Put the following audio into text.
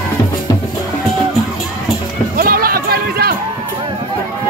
অলপ অলপ আগুৱাই লৈ যাওঁ।